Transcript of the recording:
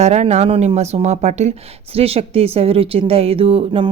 ನಾನು ನಿಮ್ಮ ಸುಮಾ ಪಾಟೀಲ್, ಶ್ರೀ ಶಕ್ತಿ ಸವಿರುಚಿಯಿಂದ. ಇದು ನಮ್ಮ.